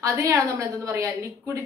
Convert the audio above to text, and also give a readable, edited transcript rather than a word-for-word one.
അതിനെയാണ് നമ്മൾ എന്തെന്ന് പറയാ? ലിക്വിഡിറ്റി.